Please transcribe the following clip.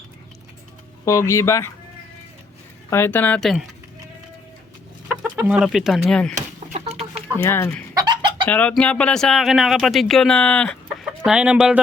Pogi ba? Pakita natin. Malapitan, yan. Yan. Shoutout nga pala sa akin na kapatid ko na lahi ng Balda.